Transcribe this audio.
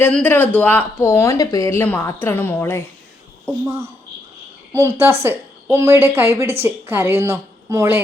നിരന്തരമുള്ള ദുആ പോന്റെ പേരിൽ മാത്രമാണ് മോളെ. ഉമ്മ. മുംതാസ് ഉമ്മയുടെ കൈപിടിച്ച് കരയുന്നു. മോളെ.